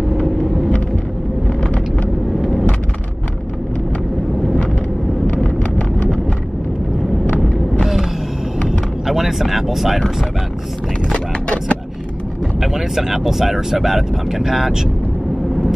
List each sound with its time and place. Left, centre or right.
5.4 s vehicle: left
7.8 s mechanisms: centre
8.6 s vehicle: centre
9.4 s speech: centre
12.5 s speech: centre